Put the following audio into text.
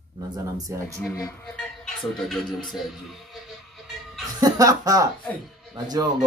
Unaanza na msee ajui. Sasa utajuaje msee ajui? Najua.